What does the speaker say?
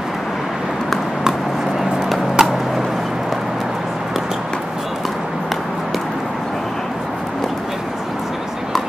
(no speech)